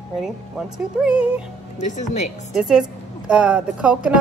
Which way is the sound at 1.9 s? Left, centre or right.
Left.